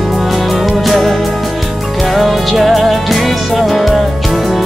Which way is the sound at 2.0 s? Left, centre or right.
Centre.